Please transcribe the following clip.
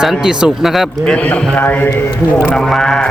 สันติสุขนะครับ เป็นไทยผู้นำมา